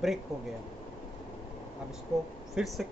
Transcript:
Break हो गया। अब इसको फिर से।